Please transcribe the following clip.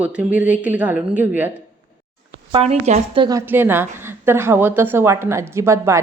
कोथिंबीर देखील घालून घेऊयात. पाणी जास्त घातले ना तर हवं तसं वाटण अजिबात बारीक.